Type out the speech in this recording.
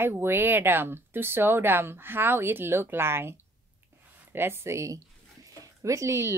I wear them to show them how it look like. Let's see. Really.